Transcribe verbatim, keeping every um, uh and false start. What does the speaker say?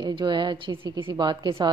जो है अच्छी सी किसी बात के साथ।